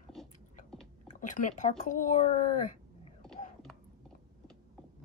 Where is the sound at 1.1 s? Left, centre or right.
Left.